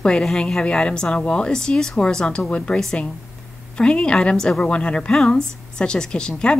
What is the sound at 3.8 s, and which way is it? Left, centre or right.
A woman's voice, centre.